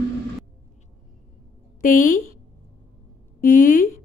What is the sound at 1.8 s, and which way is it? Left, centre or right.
Speech, left.